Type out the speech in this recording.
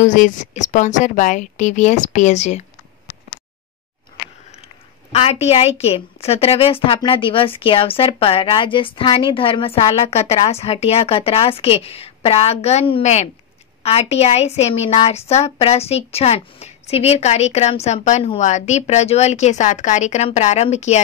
News is sponsored by TVS PSJ. RTI के 17वें स्थापना दिवस के अवसर पर राजस्थानी धर्मशाला कतरास हटिया कतरास के प्रांगण में आरटीआई सेमिनार सह प्रशिक्षण शिविर कार्यक्रम संपन्न हुआ। दीप प्रज्वल के साथ कार्यक्रम प्रारंभ किया।